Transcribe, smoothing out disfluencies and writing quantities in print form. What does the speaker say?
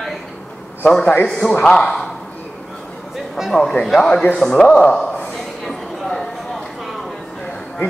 Summertime, it's too hot. Come on, can God get some love? He